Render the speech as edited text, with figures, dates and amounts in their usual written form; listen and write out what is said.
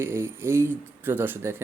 এই প্রিয় দর্শক দেখেন।